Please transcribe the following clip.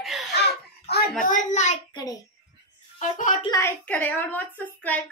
और बहुत लाइक करें। और बहुत लाइक करें और बहुत सब्सक्राइब।